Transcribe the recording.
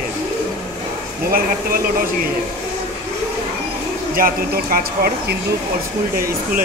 যাবে। মোবাইল ঘাঁটতে পারলে ওটাও শিখে যাবে। যা তুই তোর কাজ কর, কিন্তু ওর স্কুলে।